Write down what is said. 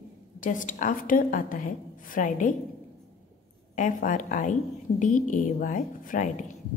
Just after आता है Friday, FRIDAY, Friday.